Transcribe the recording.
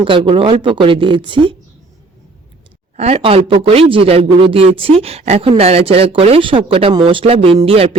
লঙ্কার গুঁড়ো অল্প করে দিয়েছি, আর অল্প করে জিরার গুঁড়ো দিয়েছি। এখন নাড়াচাড়া করে সবকটা মশলা, ভেন্ডি আর